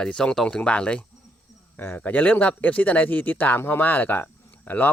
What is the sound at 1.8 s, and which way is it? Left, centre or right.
Speech, left.